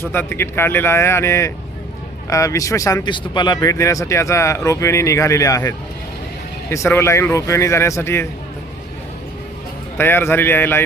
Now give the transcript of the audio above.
स्वतः तिकीट काढलेलं आहे आणि विश्वशांती स्तूपाला भेट देण्यासाठी आता रोपवेनी निघालेले आहेत. ही सर्व लाईन रोपवेनी जाण्यासाठी तयार झालेली आहे लाईन.